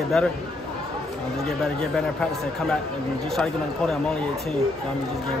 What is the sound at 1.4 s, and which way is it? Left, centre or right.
Speech, centre.